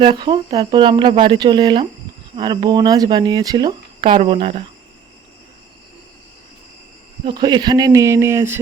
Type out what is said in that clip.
দেখো, তারপর আমরা বাড়ি চলে এলাম। আর বোন আজ বানিয়েছিল কার্বোনারা। দেখো এখানে নিয়ে নিয়েছে।